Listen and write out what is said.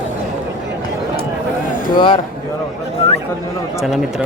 चला मित्र.